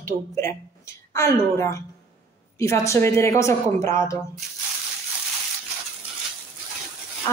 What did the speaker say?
Ottobre. Allora, vi faccio vedere cosa ho comprato.